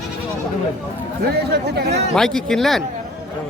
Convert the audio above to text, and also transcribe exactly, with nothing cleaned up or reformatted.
ভাই, কি কিনলেন?